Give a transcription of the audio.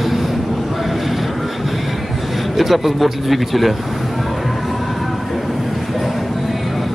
Этапы сборки двигателя.